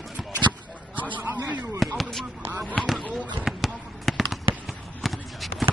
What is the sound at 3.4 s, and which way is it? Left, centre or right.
Fireworks, centre.